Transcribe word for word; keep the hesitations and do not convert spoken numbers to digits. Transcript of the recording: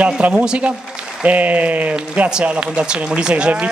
Altra musica. Eh, grazie alla Fondazione Molise che ci ha invitato.